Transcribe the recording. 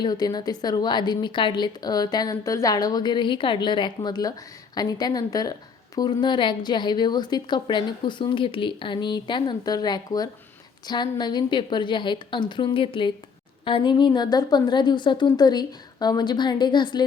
होते ना ते सर्व आधी मी काढलेत. त्यानंतर जाळं वगैरेही काढलं रॅकमधलं आणि त्यानंतर पूर्ण रॅक जे आहे व्यवस्थित कपड्याने पुसून घेतली आणि त्यानंतर रॅकवर छान नवीन पेपर जे आहेत अंथरून घेतलेत. आणि मी ना दर 15 दिवसातून तरी म्हणजे भांडे घासले.